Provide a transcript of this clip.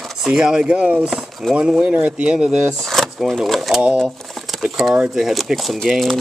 See how it goes. One winner at the end of this is going to win all the cards. They had to pick some games.